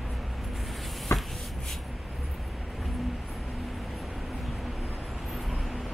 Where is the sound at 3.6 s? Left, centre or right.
Centre.